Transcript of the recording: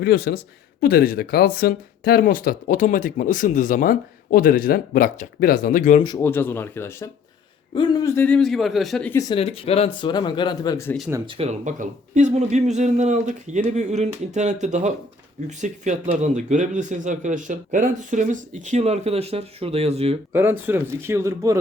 Biliyorsanız bu derecede kalsın. Termostat otomatikman ısındığı zaman o dereceden bırakacak. Birazdan da görmüş olacağız onu arkadaşlar. Ürünümüz dediğimiz gibi arkadaşlar 2 senelik garantisi var. Hemen garanti belgesini içinden bir çıkaralım bakalım. Biz bunu BİM üzerinden aldık. Yeni bir ürün, internette daha yüksek fiyatlardan da görebilirsiniz arkadaşlar. Garanti süremiz 2 yıl arkadaşlar. Şurada yazıyor. Garanti süremiz 2 yıldır. Bu arada